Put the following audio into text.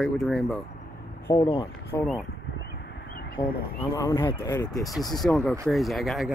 With the rainbow. Hold on, hold on, hold on. I'm gonna have to edit this. This is gonna go crazy. I got.